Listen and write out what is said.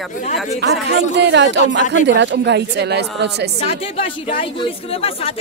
აქამდე რატომ გაიწელა ეს პროცესი? დადებაში რა იგულისხმება?